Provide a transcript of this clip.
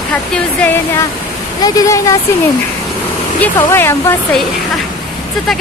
Khat Tuesday ania Lady Diana sinin giveaway an buatsaih a chuta.